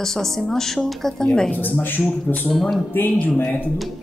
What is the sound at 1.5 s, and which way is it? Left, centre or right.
Speech, left.